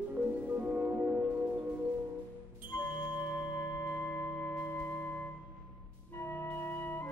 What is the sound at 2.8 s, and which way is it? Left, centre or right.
Music, left.